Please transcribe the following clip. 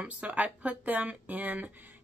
So I put them in